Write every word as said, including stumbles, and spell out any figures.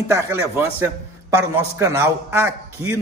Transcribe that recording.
Muita relevância para o nosso canal aqui.